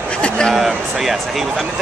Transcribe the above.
So yeah, so he was. I mean,